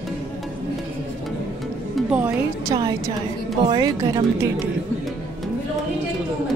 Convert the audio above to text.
Boy chai chai, boy garam tea tea.